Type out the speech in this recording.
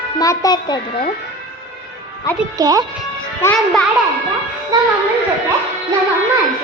ಮಾತಾಡ್ತಾಯಿದ್ರು. ಅದಕ್ಕೆ ನಾನು ಬೇಡ ಅಂತ ನಮ್ಮ ಅಮ್ಮನ ಜೊತೆ, ನಮ್ಮಮ್ಮ ಅಂತ.